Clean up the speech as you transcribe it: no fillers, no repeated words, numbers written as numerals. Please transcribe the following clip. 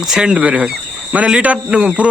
Saint বের হয়, মানে লিটার পুরো।